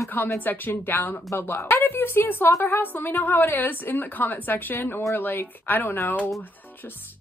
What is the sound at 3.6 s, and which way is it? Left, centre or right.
A woman's voice, left.